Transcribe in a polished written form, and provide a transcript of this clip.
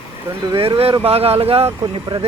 రెండు వేరువేరు భాగాలుగా కొన్ని.